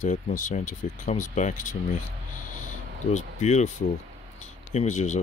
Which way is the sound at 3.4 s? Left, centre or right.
Left.